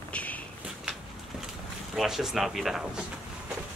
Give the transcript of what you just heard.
Watch this not be the house.